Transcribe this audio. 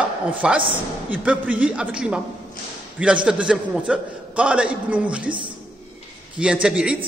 En face, il peut prier avec l'imam. Puis il ajoute un deuxième commentaire. قال ابن مجلس, qui est un tabi'ite.